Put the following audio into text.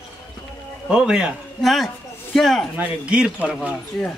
हो भैया। हाँ, क्या? ना के गिर पड़बा।